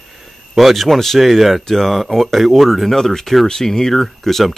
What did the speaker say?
Well, I just want to say that I ordered another kerosene heater because I'm